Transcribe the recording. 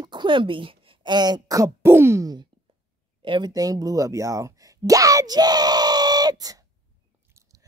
Quimby, and kaboom! Everything blew up, y'all. Gadget!